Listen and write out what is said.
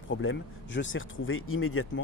Problème, je sais retrouver immédiatement.